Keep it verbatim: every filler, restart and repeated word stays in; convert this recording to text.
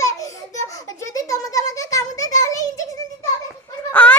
তো যদি তোমাকে আমাকে কামড় দেয় তাহলে ইনজেকশন দিতে হবে। আর।